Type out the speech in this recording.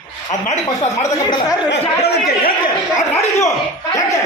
ಅದ್ ಮಾಡಿ ಫಸ್ಟ್, ಅದ್ ಮಾಡ್ದಾಗ ಬಿಡಲ್ಲ. ಏ, ಬಿಡಲ್ಲ ಯಾಕೆ? ಯಾಕೆ? ಅದ್ ಮಾಡಿ ನೀವು ಯಾಕೆ?